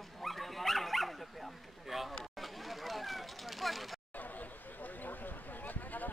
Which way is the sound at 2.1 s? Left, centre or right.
Centre.